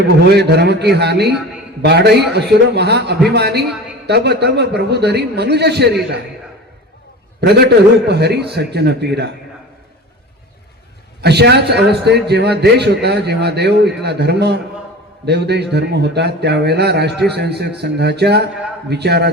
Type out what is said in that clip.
होय धर्म की हानी, बाढही असुर महा अभिमानी, तब तब प्रभु धरी मनुज शरीरा, प्रगट रूप हरी सज्जन पीरा. अशाच अवस्थेत जेव्हा देश होता, जेव्हा देव इथला धर्म, देवदेश धर्म होता, त्यावेळेला राष्ट्रीय स्वयंसेवक संघाच्या विचाराचा.